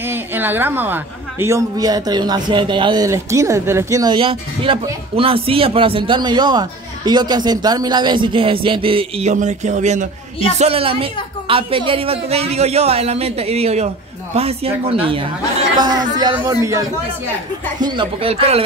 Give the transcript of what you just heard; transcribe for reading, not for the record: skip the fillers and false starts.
En la grama, va. Y yo había traído una silla de allá desde la esquina de allá. Y una silla para sentarme yo, va. Y yo que a sentarme y la vez y que se siente y yo me le quedo viendo. Y solo en la mente, a pelear iba con ella y digo yo, va, en la mente, y digo yo, paz y armonía, paz y armonía. No, porque el pelo le